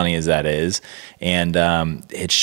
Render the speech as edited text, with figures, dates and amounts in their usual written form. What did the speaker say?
Funny as that is. And it's